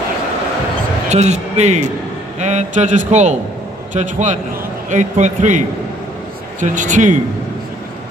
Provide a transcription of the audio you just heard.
Judges 3 and judges call. Judge 1, 8.3. Judge 2,